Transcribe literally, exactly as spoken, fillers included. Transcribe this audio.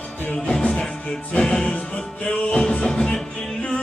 Building stand the test, but they ultimately lose.